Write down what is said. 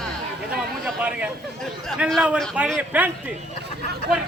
எஜமா மூஞ்ச பாருங்க, நல்லா ஒரு பழைய பேண்ட், ஒரு.